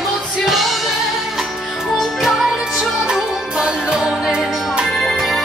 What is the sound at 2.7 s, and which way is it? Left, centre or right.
Music, centre.